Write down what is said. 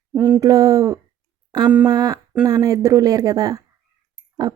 ఇంట్లో అమ్మ నాన్న ఇద్దరూ లేరు కదా.